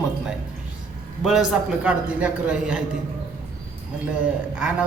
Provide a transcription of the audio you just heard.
नाही, बळच आपलं काढते लेकरं हे आहे ते. म्हणलं आणा.